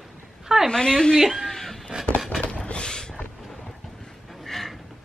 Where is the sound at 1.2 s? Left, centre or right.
Centre.